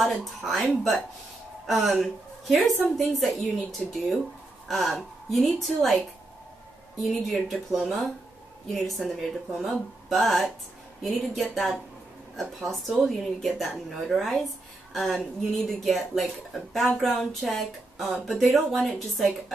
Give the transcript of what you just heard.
Of time, but here are some things that you need to do. You need your diploma. You need to send them your diploma, but you need to get that apostilled. You need to get that notarized. You need to get like a background check, but they don't want it just like.